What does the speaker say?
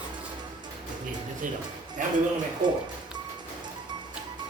เล่นซื่อๆดอก แล้วไปเบิ่งแมคโคร